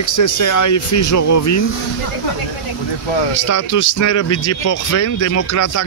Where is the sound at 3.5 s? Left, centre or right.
Left.